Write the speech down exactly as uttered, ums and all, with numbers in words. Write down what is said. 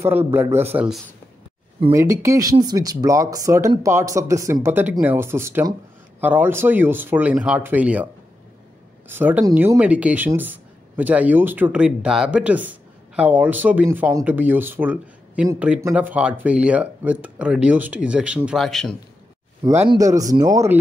Blood vessels. Medications which block certain parts of the sympathetic nervous system are also useful in heart failure. Certain new medications which are used to treat diabetes have also been found to be useful in treatment of heart failure with reduced ejection fraction. When there is no